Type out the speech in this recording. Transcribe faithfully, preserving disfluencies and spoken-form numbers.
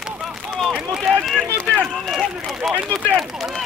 En mot en, en mot en! En mot en!